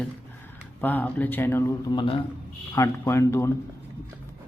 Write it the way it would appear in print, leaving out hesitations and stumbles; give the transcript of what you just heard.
पहा, आपल्या चॅनलवर तुम्हाला 8.2.